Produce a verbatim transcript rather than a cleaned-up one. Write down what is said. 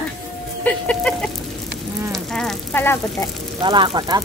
ம். ஆ, பலாக்கொட்டை. பலாக்கொட்டை.